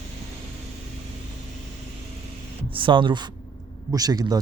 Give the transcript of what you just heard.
Sunroof bu şekilde.